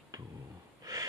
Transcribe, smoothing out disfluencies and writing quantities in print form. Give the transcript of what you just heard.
또.